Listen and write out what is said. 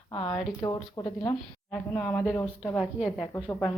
আর এদিকে ওটস করে দিলাম। এখনও আমাদের ওটসটা বাকি। আর দেখো সোফার।